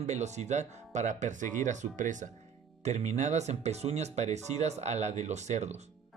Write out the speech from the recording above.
Velocidad para perseguir a su presa, terminadas en pezuñas parecidas a la de los cerdos.